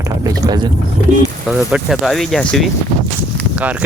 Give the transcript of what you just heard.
ઠાડે બાજુ. હવે ભઠ્ઠા તો આવી ગયા છે કાર.